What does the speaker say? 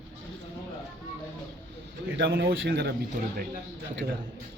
এটা মনে হয় ওই সিঙ্গারার ভিতরে দেয়। হতে পারে।